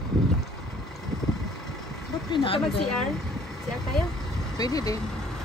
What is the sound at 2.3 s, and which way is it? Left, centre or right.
Speech, centre.